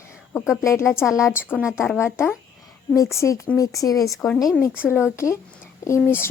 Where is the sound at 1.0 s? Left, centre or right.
Centre.